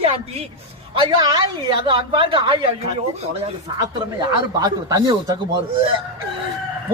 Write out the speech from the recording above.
Aunty. ஐயோ ஆய், அது அங்க பாருங்க ஆய். ஐயோ. தொலையாத சாத்திரமே யாரும் பார்க்கல. தண்ணியை ஒரு சக்கு மோரு.